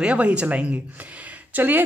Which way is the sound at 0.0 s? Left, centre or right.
Centre.